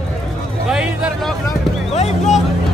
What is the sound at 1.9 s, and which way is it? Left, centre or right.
Speech, centre.